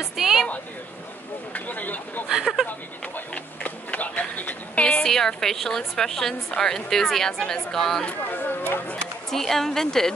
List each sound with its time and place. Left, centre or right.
0.2 s a sound: centre
1.5 s speech: left
3.6 s a sound: left
5.0 s a woman's voice: centre
8.3 s speech: left
9.3 s a woman's voice: centre